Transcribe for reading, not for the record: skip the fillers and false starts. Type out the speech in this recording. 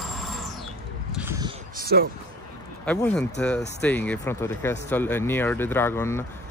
So, I wasn't staying in front of the castle near the dragon.